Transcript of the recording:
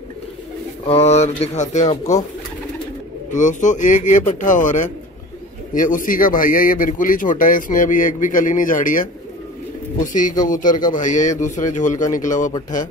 और दिखाते हैं आपको। तो दोस्तों एक ये पट्ठा और है, ये उसी का भाई है, ये बिल्कुल ही छोटा है, इसने अभी एक भी कली नहीं झाड़ी है। उसी कबूतर का भाई है, ये दूसरे झोल का निकला हुआ पट्ठा है।